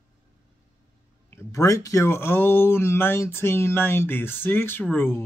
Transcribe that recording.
Break your old 1996 rules.